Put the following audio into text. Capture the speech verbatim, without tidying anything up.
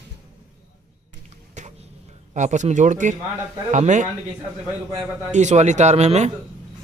आपस में जोड़ के हमें इस वाली तार में हमें।